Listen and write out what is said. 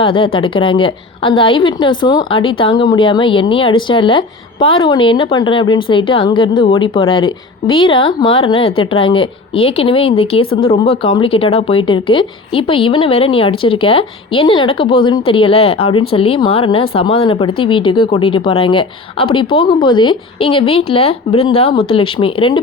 அதை தடுக்கிறாங்க. அந்த ஐ விட்னஸும் அடி தாங்க முடியாமல் என்னையே அடிச்சிட்டா இல்லை பாரு உன்னை என்ன பண்ணுறேன் அப்படின்னு சொல்லிட்டு அங்கேருந்து ஓடி போகிறாரு. வீரா மாறனை திட்டுறாங்க. ஏற்கனவே இந்த கேஸ் வந்து ரொம்ப காம்ப்ளிகேட்டடாக போயிட்டு இருக்கு, இப்போ இவனை வேற நீ அடிச்சிருக்க, என்ன நடக்க போகுதுன்னு தெரியலை அப்படின்னு சொல்லி மாறனை சமாதானப்படுத்தி வீட்டுக்கு கூட்டிகிட்டு போகிறாங்க. அப்படி போகும்போது எங்கள் வீட்டில் பிருந்தா, முத்துலட்சுமி ரெண்டு